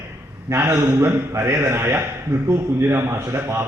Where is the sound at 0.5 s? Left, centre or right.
Right.